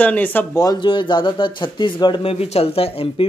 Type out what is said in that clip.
ये सब बॉल जो है ज़्यादातर छत्तीसगढ़ में भी चलता है, एमपी।